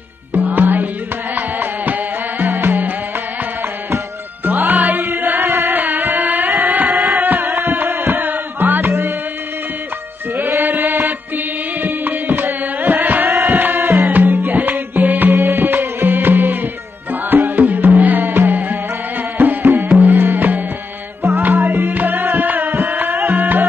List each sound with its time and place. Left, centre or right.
0.3 s music: right
4.5 s music: right
6.6 s a sound: right
7.2 s music: right
10.3 s music: right
21.2 s music: right
21.5 s music: right